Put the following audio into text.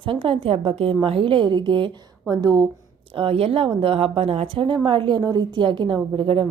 ಸಂಕ್ರಾಂತಿ ಹಬ್ಬಕ್ಕೆ ಮಹಿಳೆಯರಿಗೆ ಒಂದು ಎಲ್ಲ ಒಂದು ಹಬ್ಬನ ಆಚರಣೆ ಮಾಡಲಿ ಅನ್ನೋ ರೀತಿಯಾಗಿ ನಾವು ಬಿಡುಗಡೆ.